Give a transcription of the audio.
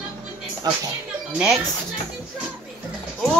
Okay, next. Ooh.